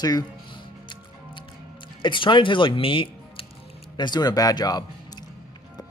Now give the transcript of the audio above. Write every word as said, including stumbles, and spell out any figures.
It's trying to taste like meat, and it's doing a bad job.